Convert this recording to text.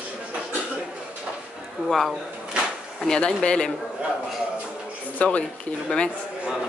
וואו, אני עדיין בהלם. Sorry, כאילו באמת.